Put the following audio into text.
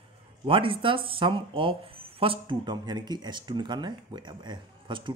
What is the sum of first two term, यानी कि S2 निकालना है, वो फर्स्ट टू।